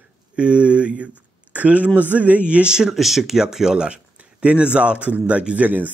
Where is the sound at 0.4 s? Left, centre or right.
Right.